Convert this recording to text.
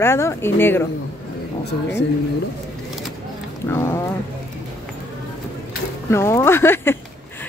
Dorado y negro. Vamos a ver si hay un negro. No. No.